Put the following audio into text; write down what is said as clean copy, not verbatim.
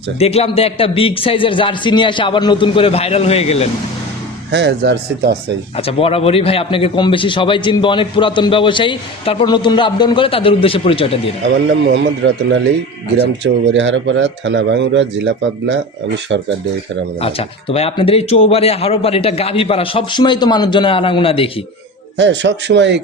দেখলাম তো একটা বিগ সাইজের জার্সি নিয়ে এসে আবার নতুন করে ভাইরাল হয়ে গেলেন। হ্যাঁ, জার্সি তো আছেই। আচ্ছা, বরাবরই ভাই আপনাকে কম বেশি সবাই চিনবে, অনেক পুরাতন ব্যবসায়ী, তারপর নতুনরা আপডাউন করে, তাদের উদ্দেশ্যে পরিচয়টা দিয়ে দেন। আমার নাম মোহাম্মদ রতন আলী, গ্রাম চৌবাড়ি হাড়োপাড়া, থানা ভাঙ্গুড়া, জেলা পাবনা। আমি সরকার ডেয়ারি ফার্মের। আচ্ছা, তো ভাই আপনাদের এই চৌবাড়ি হাড়োপাড়া এটা গাভীপাড়া, সবসময় তো মানুষজনের আনাগোনা দেখি। হ্যাঁ, সব সময়।